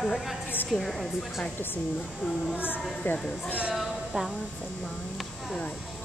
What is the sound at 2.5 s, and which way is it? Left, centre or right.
Speech, left.